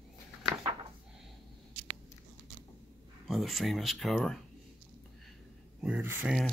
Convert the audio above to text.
Another famous cover. Weird Fantasy.